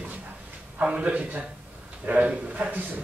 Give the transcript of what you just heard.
학문적 실천, 여러 가지 그 practice.